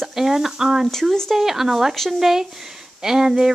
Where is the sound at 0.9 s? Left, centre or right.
Centre.